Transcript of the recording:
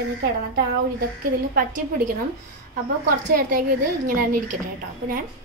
കിടന്നിട്ട് ആ ഒരു ഇതൊക്കെ ഇതിൽ പറ്റി പിടിക്കണം. അപ്പോൾ കുറച്ച് നേരത്തേക്ക് ഇത് ഇങ്ങനെ തന്നെ ഇരിക്കട്ടെ കേട്ടോ. അപ്പോൾ ഞാൻ